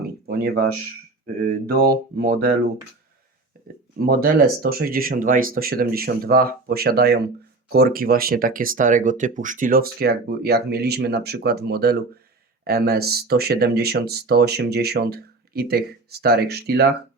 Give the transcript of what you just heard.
Ponieważ do modele 162 i 172 posiadają korki właśnie takie starego typu sztilowskie, jak mieliśmy na przykład w modelu MS 170, 180 i tych starych sztilach.